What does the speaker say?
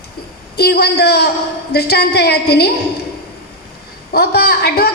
ಈಗ ಒಂದು ದೃಷ್ಟಾಂತ ಹೇಳ್ತೀನಿ. ಒಬ್ಬ.